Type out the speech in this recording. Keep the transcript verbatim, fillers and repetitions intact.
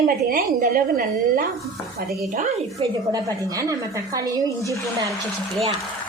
பார்த்திங்கன்னா இந்த அளவுக்கு நல்லா வதக்கிட்டோம். இப்போ இது கூட பார்த்திங்கன்னா நம்ம தக்காளியும் இஞ்சி பூண்டு அரைச்சி வச்சுருக்கோம் இல்லையா?